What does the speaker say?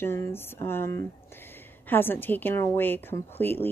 Hasn't taken it away completely.